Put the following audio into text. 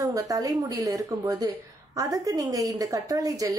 உங்க தலைமுடியில இருக்கும்போது அதுக்கு நீங்க இந்த கற்றாழை ஜெல்லை